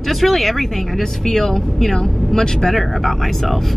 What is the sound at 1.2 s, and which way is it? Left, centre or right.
Speech, centre.